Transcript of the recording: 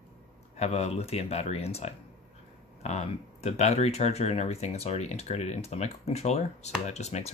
have a lithium battery inside. The battery charger and everything is already integrated into the microcontroller, so that just makes